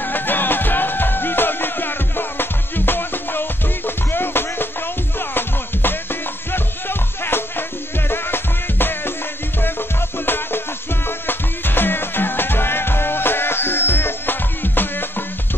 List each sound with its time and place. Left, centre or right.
0.0 s music: left